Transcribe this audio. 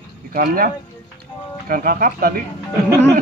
Ikannya ikan kakap tadi.